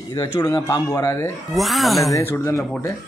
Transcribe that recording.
இதை வச்சு விடுங்க, பாம்பு வராது. நல்லது. சுடுதண்ணில் போட்டு.